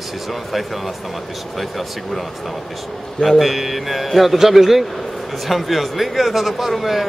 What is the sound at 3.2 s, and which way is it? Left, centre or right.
A man's voice, centre.